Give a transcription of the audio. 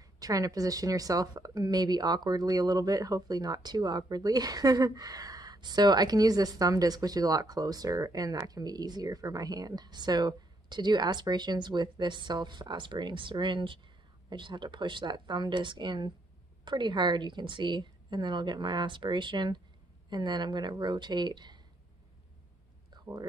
Trying to position yourself maybe awkwardly a little bit, hopefully not too awkwardly. So I can use this thumb disc, which is a lot closer, and that can be easier for my hand. So to do aspirations with this self-aspirating syringe, I just have to push that thumb disc in pretty hard, you can see, and then I'll get my aspiration, and then I'm going to rotate quarter.